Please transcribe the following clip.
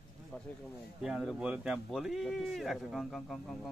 त्यहाँनिर बोल्यो, त्यहाँ बोलिरहेको छ, कङ कङ कङ कङ।